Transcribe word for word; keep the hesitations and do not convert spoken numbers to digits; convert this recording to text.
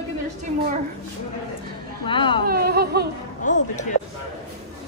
And there's two more. Wow. Oh, all the kids.